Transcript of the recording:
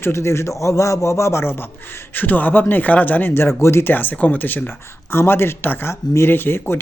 চতুর্দিকে শুধু অভাব, অভাব আর অভাব। শুধু অভাব নেই কারা জানেন? যারা গদিতে আছে, ক্ষমতাসীনরা। আমাদের টাকা মেরে খেয়ে কোটি।